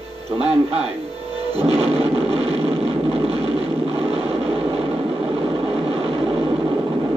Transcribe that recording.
To mankind.